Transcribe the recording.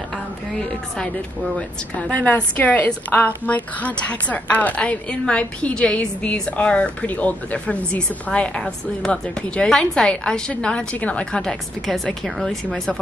I'm very excited for what's to come. My mascara is off, my contacts are out. I'm in my PJs. These are pretty old, but they're from Z Supply. I absolutely love their PJs. Hindsight, I should not have taken out my contacts because I can't really see myself.